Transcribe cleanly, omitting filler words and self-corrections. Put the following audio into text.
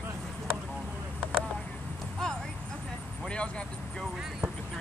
Oh, okay. One of y'all's gonna have to go with a group of three.